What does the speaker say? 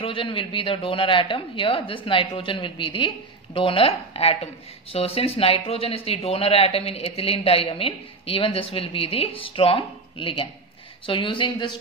Nitrogen will be the donor atom. Here this nitrogen will be the donor atom. So since nitrogen is the donor atom in ethylenediamine, even this will be the strong ligand. So using this